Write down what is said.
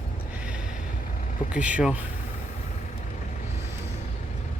Поки що.